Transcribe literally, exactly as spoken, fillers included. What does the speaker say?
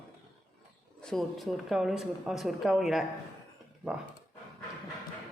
สูตรสูตรเก่าหรือสูตรเอาสูตรเก่านี่แหละ บ่